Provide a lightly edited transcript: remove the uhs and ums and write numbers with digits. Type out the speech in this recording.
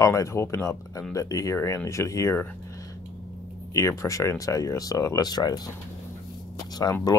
It open up and let the air in. You should hear air pressure inside here. So let's try this. So I'm blowing.